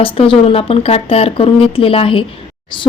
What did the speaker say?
अस्तर जोडून आपण काठ तयार करून घेतलेला आहे.